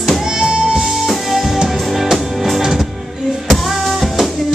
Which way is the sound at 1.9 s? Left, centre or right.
Centre.